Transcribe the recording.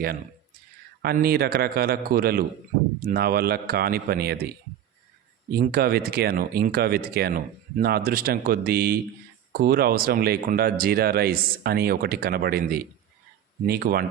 అన్ని రకరకాల కూరలు. నా వల్ల కాని పని అది. ఇంకా వెతికాను, ఇంకా వెతికాను. నా అదృష్టం కొద్దీ కూర అవసరం లేకుండా జీరా రైస్ అని ఒకటి కనబడింది. నీకు వంట.